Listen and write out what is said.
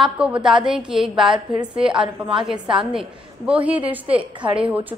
आपको बता दें कि एक बार फिर से अनुपमा के सामने वो ही रिश्ते खड़े हो चुके।